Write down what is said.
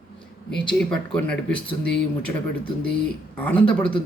మీ చేయి పట్టుకొని నడిపిస్తుంది, ముచ్చట పెడుతుంది, ఆనందపడుతుంది.